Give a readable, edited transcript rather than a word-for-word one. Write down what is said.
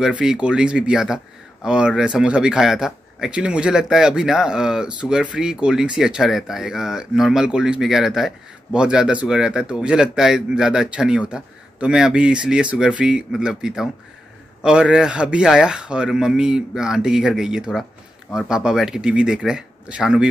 Sugar free cold drinks भी पिया था और समोसा भी खाया था। एक्चुअली मुझे लगता है अभी ना sugar free cold drinks ही अच्छा रहता है। Normal cold drinks में क्या रहता है, बहुत ज़्यादा शुगर रहता है, तो मुझे लगता है ज़्यादा अच्छा नहीं होता, तो मैं अभी इसलिए शुगर फ्री मतलब पीता हूँ। और अभी आया और मम्मी आंटी के घर गई है थोड़ा, और पापा बैठ के टीवी देख रहे हैं, तो शानू भी।